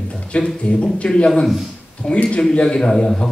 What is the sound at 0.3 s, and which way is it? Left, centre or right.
A man's voice, left.